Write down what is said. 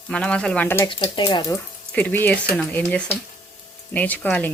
మనం అసలు వంటలు ఎక్స్పెక్టే కాదు, ఫిర్బీ చేస్తున్నాం. ఏం చేస్తాం, నేర్చుకోవాలి.